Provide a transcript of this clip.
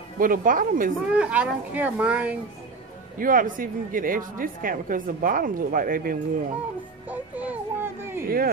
Well, the bottom is... Mine, I don't care. Mine. You ought to see if you can get an extra discount because the bottom look like they've been worn. Oh, they did wear these. Yeah.